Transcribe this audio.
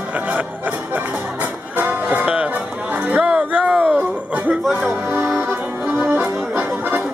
Go, go!